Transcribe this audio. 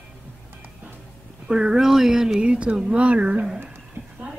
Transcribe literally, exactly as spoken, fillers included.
We're really gonna eat some butter.